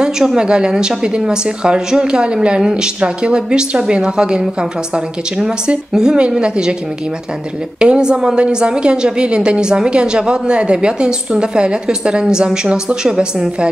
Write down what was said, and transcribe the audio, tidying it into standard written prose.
Çox məqalənin çap edilməsi, xarici ölkə alimlərinin iştirakı ilə bir sıra beynəlxalq elmi konfransların keçirilməsi mühüm elmi nəticə kimi qiymətləndirilib. Eyni zamanda Nizami Gəncəvi ilində Nizami Gəncəvi adına Ədəbiyyat İnstitutunda fəaliyyət göstərən Nizamişünaslıq şöbəsinin fəaliyyəti.